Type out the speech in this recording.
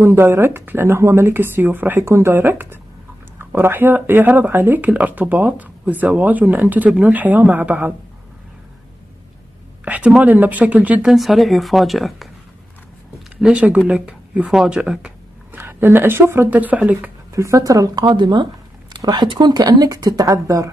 Direct، لأنه هو ملك السيوف، راح يكون direct وراح يعرض عليك الارتباط والزواج وإن أنتم تبنون حياة مع بعض. احتمال إنه بشكل جدا سريع يفاجئك. ليش أقول لك يفاجئك؟ لأن أشوف ردة فعلك في الفترة القادمة راح تكون كأنك تتعذر.